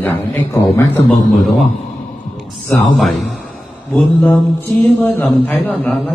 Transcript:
Dặn echo maximum rồi đúng không? 6 7 buồn lòng chi mới là mình thấy nó.